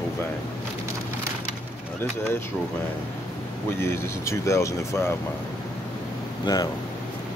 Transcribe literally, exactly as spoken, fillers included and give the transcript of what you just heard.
Van. Now this Astro van, what year is this? A two thousand five model. Now,